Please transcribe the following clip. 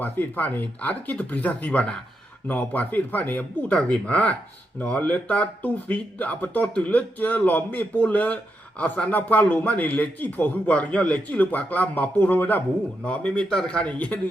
ှၤသ့ၣ်တဖၣ်န့ၣ် အါတက့ၢ်တပျံၤတၢ်သံဘၣ်နၤ, ပှၤသ့ၣ်တဖၣ်န့ၣ် အဘူၣ်တၢ်ဂ့ၤမး, လၢတၢ်တူၢ်သံအပတီၢ်တုၤလၢကၢလီၤမ့ၣ်ပိၢ်လၢ အသးနါပှၢ်လိၤမးန့ၣ် လဲၤစံၣ်ဖီၣ်ဟုပှၤကညီ လဲၤစံၣ်လၢပှၤကျါမၤပိၢ်ထီၣ်ဝဲဒၣ်ဘူး, မ့မ့ၢ်တၢ်တခါန့ၣ် ယဲဒုး